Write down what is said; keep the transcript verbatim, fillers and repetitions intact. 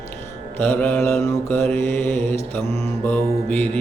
ತರಳನು ಕರೆ ಸ್ತಂಭವು.